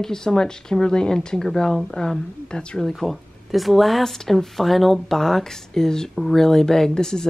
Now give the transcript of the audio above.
Thank you so much, Kimberly and Tinkerbelle. That's really cool. This last and final box is really big. This is